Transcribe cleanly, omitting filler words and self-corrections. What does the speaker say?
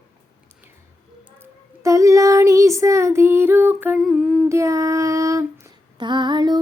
ತಲ್ಲಣಿಸದಿರು ಕಂಡ್ಯ ತಾಳು.